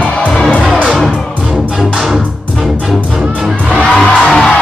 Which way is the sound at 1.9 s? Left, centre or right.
Centre.